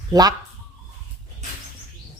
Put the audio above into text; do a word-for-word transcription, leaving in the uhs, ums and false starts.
รัก